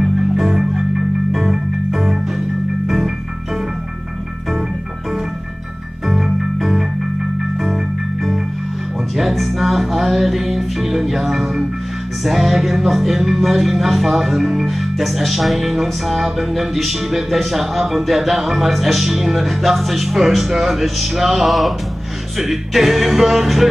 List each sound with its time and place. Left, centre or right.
0.0 s music: centre
6.0 s music: centre
9.1 s music: centre